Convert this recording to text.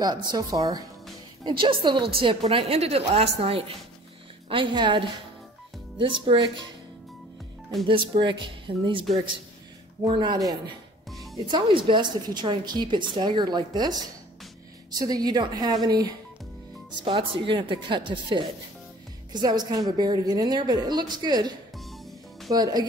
Gotten so far. And just a little tip, when I ended it last night, I had this brick and this brick and these bricks were not in. It's always best if you try and keep it staggered like this so that you don't have any spots that you're gonna have to cut to fit, because that was kind of a bear to get in there, but it looks good. But again,